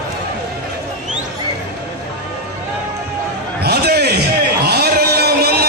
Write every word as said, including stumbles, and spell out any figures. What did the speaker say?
അതെ, ആരെല്ലാം.